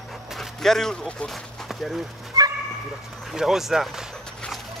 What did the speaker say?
Kerül, okot. Kerül. Ide hozzá.